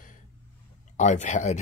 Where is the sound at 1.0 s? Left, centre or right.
Left.